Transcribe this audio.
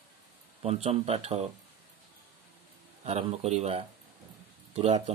ପଞ୍ଚମ ପାଠ ଆରମ୍ଭ କରିବା, ପୁରାତନ।